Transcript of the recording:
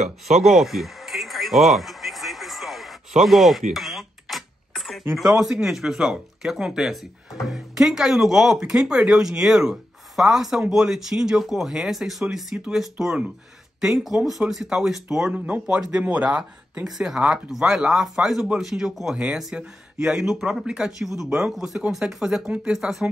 Só golpe. Quem caiu no golpe do Pix aí, pessoal? Só golpe. Então é o seguinte, pessoal, o que acontece? Quem caiu no golpe, quem perdeu o dinheiro, faça um boletim de ocorrência e solicita o estorno. Tem como solicitar o estorno, não pode demorar, tem que ser rápido. Vai lá, faz o boletim de ocorrência e aí no próprio aplicativo do banco você consegue fazer a contestação.